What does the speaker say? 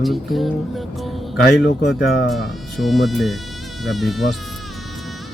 परंतु काही लोक त्या शोमधले, त्या बिग बॉस.